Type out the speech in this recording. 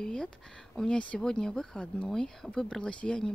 Привет! У меня сегодня выходной. Выбралась я